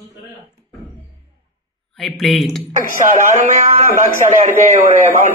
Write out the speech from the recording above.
I play it. Back shot, அருமையான back shot அடித்து ஒரு.